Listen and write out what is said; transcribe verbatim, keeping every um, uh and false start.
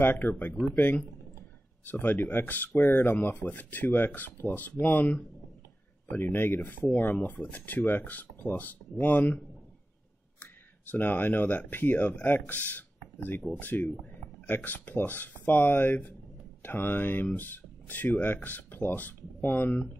Factor it by grouping. So if I do x squared, I'm left with two x plus one. If I do negative four, I'm left with two x plus one. So now I know that p of x is equal to x plus five times two x plus one.